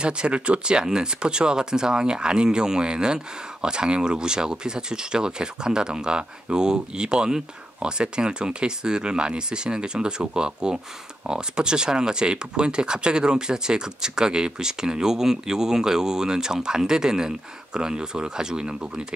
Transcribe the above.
피사체를 쫓지 않는 스포츠와 같은 상황이 아닌 경우에는 장애물을 무시하고 피사체 추적을 계속한다던가 요 2번 세팅을 좀 케이스를 많이 쓰시는 게 좀 더 좋을 것 같고, 스포츠 차량 같이 AF 포인트에 갑자기 들어온 피사체에 즉각 AF 시키는 요 부분과 요 부분은 정반대되는 그런 요소를 가지고 있는 부분이.